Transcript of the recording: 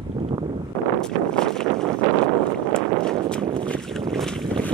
(no speech)